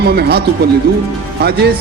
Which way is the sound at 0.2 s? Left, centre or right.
Right.